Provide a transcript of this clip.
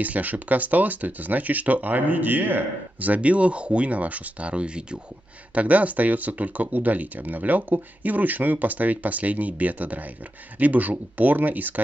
Если ошибка осталась, то это значит, что AMD забила хуй на вашу старую видюху. Тогда остается только удалить обновлялку и вручную поставить последний бета-драйвер, либо же упорно искать.